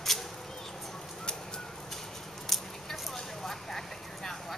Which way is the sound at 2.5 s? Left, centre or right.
Centre.